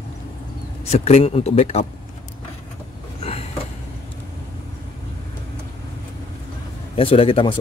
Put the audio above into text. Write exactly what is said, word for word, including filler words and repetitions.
Sekring untuk backup. Ya, sudah kita masuk.